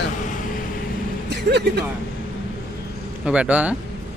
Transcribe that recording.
నువ్వు పెట్టవా?